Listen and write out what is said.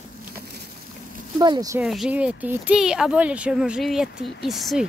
Bolje ćeš živjeti i ti, a bolje ćemo živjeti i svi.